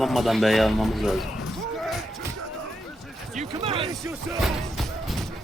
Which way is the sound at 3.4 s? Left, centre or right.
Centre.